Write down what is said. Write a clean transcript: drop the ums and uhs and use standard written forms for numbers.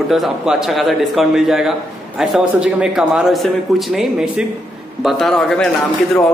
Motors, आपको अच्छा खासा डिस्काउंट मिल जाएगा। ऐसा मत सोचिए कि मैं कमा रहा हूँ इससे, मैं कुछ नहीं, मैं सिर्फ बता रहा हूँ अगर मेरे नाम के थ्रू।